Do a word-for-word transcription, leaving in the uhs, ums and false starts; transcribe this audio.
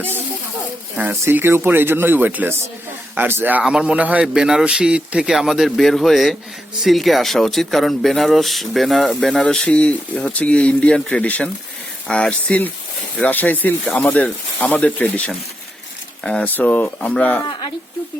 হ্যাঁ, সিল্কের উপর এই জন্যই ওয়েটলেস। আর আমার মনে হয় বেনারসি থেকে আমাদের বের হয়ে সিল্কে আসা উচিত, কারণ বেনারস বেনা- বেনারসি হচ্ছে কি ইন্ডিয়ান ট্রেডিশন, আর সিল্ক, রাজশাহী সিল্ক আমাদের আমাদের ট্রেডিশন। সো আমরা আরেকটু।